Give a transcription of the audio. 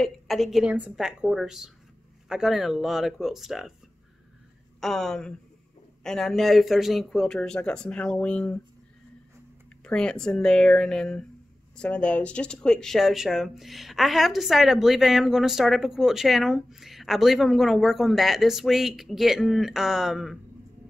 I did get in some fat quarters. I got in a lot of quilt stuff. And I know if there's any quilters, I got some Halloween prints in there and then some of those. Just a quick show. I have decided I believe I am going to start up a quilt channel. I believe I'm going to work on that this week, getting